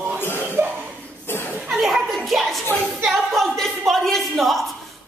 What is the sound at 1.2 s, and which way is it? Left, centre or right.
Chuckle, left.